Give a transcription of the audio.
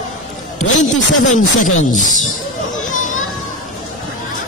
27 seconds.